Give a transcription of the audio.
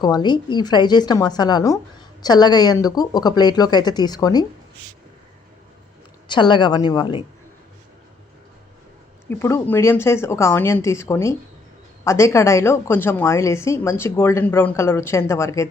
ఈ ఫ్రై చేసిన మసాలాలు చల్లగా అయ్యేందుకు ఒక ప్లేట్లోకి అయితే తీసుకొని చల్లగా అవనివ్వాలి. ఇప్పుడు మీడియం సైజ్ ఒక ఆనియన్ తీసుకొని అదే కడాయిలో కొంచెం ఆయిల్ వేసి మంచి golden brown colour వచ్చేంత వరకు అయితే.